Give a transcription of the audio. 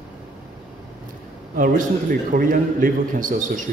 Recently, Korean Liver Cancer Association.